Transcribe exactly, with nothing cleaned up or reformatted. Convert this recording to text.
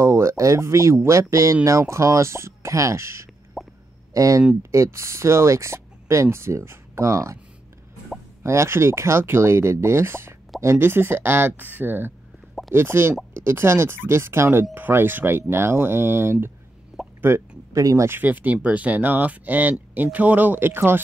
Every weapon now costs cash. And it's so expensive. God. I actually calculated this, and this is at, uh, it's in, it's on its discounted price right now, and pre-, pretty much fifteen percent off, and in total it costs